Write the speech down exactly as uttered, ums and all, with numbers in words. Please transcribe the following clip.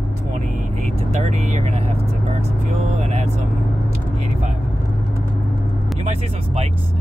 twenty-eight to thirty, you're gonna have to burn some fuel and add some E eighty-five. You might see some spikes.